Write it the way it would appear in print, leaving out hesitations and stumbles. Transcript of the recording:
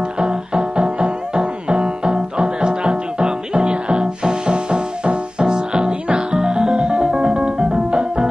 ¿Dónde está tu familia? Salina.